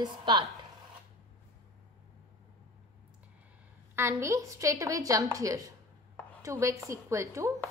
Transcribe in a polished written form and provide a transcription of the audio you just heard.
This part. And we straight away jumped here to x equal to